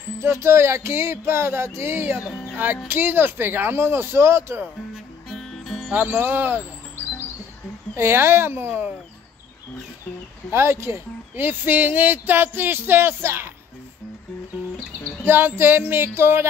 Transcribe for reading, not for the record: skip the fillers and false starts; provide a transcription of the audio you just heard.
Yo estoy aquí para ti, amor. Aquí nos pegamos nosotros. Amor. Y ay, amor. Ay, que infinita tristeza ante mi corazón.